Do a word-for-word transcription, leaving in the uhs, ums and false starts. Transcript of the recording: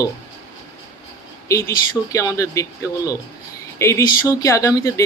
এই দৃশ্য কি আমাদের দেখতে হলো? এই দৃশ্য কি আগামীতে?